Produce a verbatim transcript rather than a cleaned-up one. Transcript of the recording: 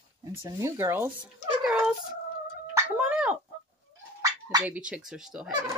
And some new girls. Hey girls, come on out. The baby chicks are still hiding.